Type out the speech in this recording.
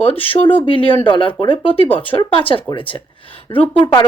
16 billion dollar করে প্রতি বছর পাচার করেছেন। রূপপুর।